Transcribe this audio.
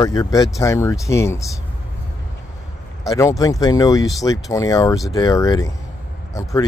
Your bedtime routines. I don't think they know you sleep 20 hours a day already. I'm pretty